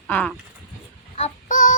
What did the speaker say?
ആ. അപ്പോ.